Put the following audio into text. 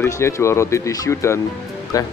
Barisnya jual roti tisu dan teh.